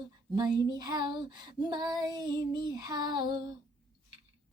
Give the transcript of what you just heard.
ไม่มี hell ไม่มี hell.